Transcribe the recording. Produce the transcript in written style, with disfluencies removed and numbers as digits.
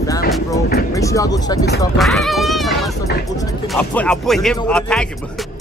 Family, bro. Make sure y'all go check his stuff out. Don't check my stuff out. Go check him out. I'll put him, I'll tag him.